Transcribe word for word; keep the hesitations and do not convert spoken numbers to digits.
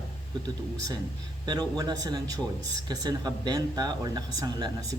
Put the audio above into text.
Kung tutuusin. Pero wala silang choice kasi nakabenta or nakasangla na si